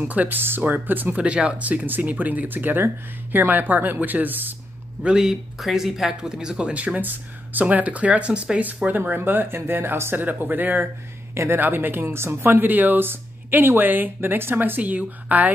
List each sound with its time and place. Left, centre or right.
0.1 s speech: right
1.1 s speech: right
5.0 s speech: centre
6.7 s speech: right
8.8 s speech: right
10.1 s speech: right
14.8 s speech: right